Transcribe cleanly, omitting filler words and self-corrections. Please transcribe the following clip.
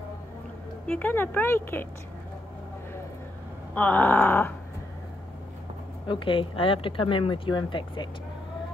You're gonna break it. Ah. Okay, I have to come in with you and fix it.